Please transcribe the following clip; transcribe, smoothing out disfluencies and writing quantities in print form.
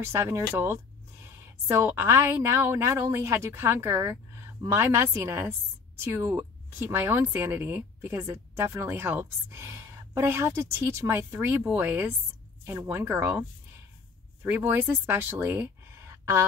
Or 7 years old. So I now not only had to conquer my messiness to keep my own sanity, because it definitely helps, but I have to teach my 3 boys and 1 girl, 3 boys especially,